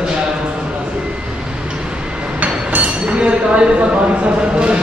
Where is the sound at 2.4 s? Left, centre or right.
Right.